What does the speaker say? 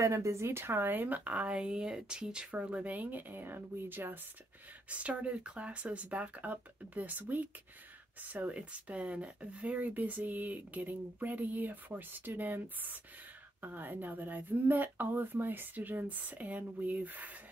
Been a busy time. I teach for a living and we just started classes back up this week. So it's been very busy getting ready for students. And now that I've met all of my students and we've